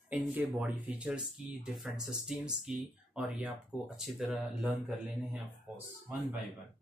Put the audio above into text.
इनके body features की, different systems की, और ये आपको अच्छी तरह लर्न कर लेने हैं of course one by one.